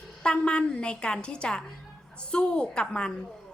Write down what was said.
ตั้งมั่นในการที่จะ สู้กับมัน